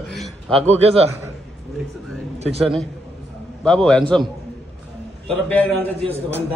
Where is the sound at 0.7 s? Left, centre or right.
Centre.